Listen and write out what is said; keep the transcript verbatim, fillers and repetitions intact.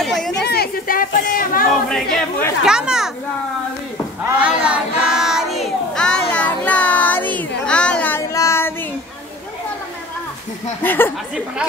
Mire, si usted se pone abajo. No fregué, pues. ¡Cama! A la Gladys, a la Gladys, a la Gladys. Así para.